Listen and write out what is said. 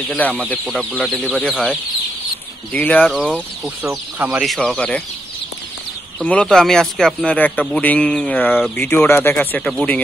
জেলায় আমাদের প্রোডাক্টগুলো ডেলিভারি হয় ডিলার ও খুচরো খামারি সহকারে। তো মূলত আমি আজকে আপনার একটা বুডিং ভিডিওটা দেখাচ্ছি, একটা বুডিং।